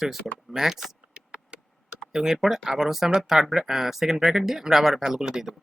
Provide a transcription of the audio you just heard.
Use করবো, max, এবং এরপরে আবার হচ্ছে আমরা সেকেন্ড ব্র্যাকেট দিয়ে আমরা আবার ভ্যালুগুলো দিয়ে দেবো।